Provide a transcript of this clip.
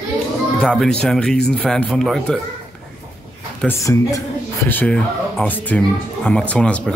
Da bin ich ein Riesenfan von, Leute. Das sind Fische aus dem Amazonas-Bereich.